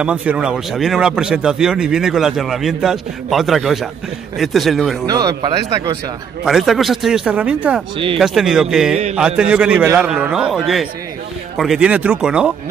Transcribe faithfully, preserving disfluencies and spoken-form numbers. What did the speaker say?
Amancio en una bolsa. Viene a una presentación y viene con las herramientas para otra cosa. Este es el número uno. No, para esta cosa. ¿Para esta cosa has traído esta herramienta? Sí. ¿Que has tenido que, has tenido que nivelarlo, ¿no? ¿O qué? Sí. Porque tiene truco, ¿no?